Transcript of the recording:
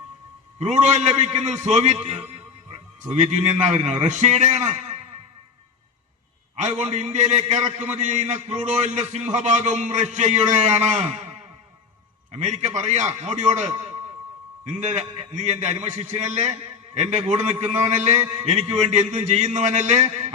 Crude oil ലഭിക്കുന്നത് Soviet union എന്നാ വരുന്നത്, റഷ്യയുടെയാണ്. അതുകൊണ്ട് ഇന്ത്യയിലേക്ക് ഇറക്കുമതി ചെയ്യുന്ന ക്രൂഡ് ഓയിലിന്റെ സിംഹഭാഗവും റഷ്യയുടെയാണ്. അമേരിക്ക പറയാ മോഡിയോട്, നീ എന്റെ അരുമശിഷ്യനല്ലേ, എന്റെ കൂടെ നിൽക്കുന്നവനല്ലേ, എനിക്ക് വേണ്ടി എന്തും ചെയ്യുന്നവനല്ലേ.